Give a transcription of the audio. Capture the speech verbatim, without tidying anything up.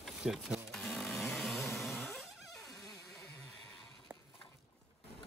Get to it.